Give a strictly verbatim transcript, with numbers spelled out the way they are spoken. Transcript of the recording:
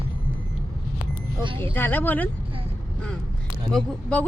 Okay, झालं बोलून? हं. आणि- बघू बघू.